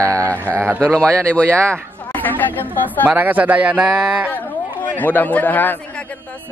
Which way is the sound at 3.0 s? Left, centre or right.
Centre.